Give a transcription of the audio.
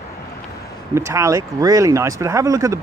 Metallic, really nice, but have a look at the